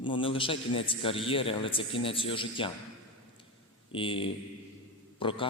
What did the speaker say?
Ну, не лише кінець кар'єри, але це кінець його життя. І про